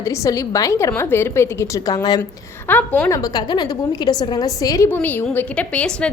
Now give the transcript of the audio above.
மாதிரி சொல்லி பயங்கரமாக வெறுப்பேற்றிக்கிட்டு இருக்காங்க. அப்போது நம்ம ககன் வந்து பூமி கிட்ட சொல்கிறாங்க, சரி பூமி, இவங்க கிட்ட பேசுனது.